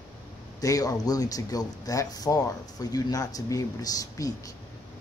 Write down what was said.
They are willing to go that far for you not to be able to speak.